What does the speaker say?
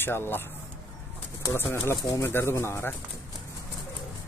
इंशाअल्लाह। थोड़ा सा मेरा पाँव में दर्द बना रहा है।